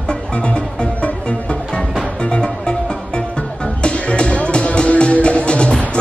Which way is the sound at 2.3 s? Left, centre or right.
Left.